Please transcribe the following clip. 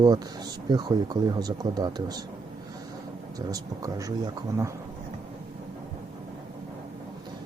От з пихою, коли його закладати. Ось. Зараз покажу, як воно.